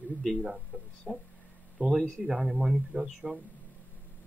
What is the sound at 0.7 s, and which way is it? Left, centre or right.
Speech, left.